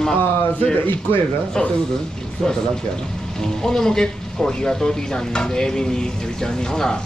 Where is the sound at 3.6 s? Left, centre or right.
Centre.